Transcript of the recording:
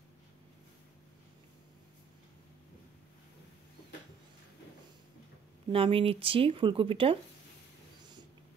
নামিয়ে নিচ্ছি ফুলকপিটা।